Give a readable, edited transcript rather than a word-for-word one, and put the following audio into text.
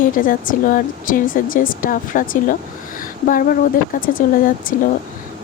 হেঁটে যাচ্ছিলো, আর ট্রেন্ডসের যে স্টাফরা ছিল বারবার ওদের কাছে চলে যাচ্ছিলো।